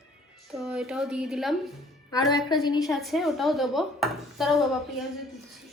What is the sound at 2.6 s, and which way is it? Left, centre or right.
Speech, centre.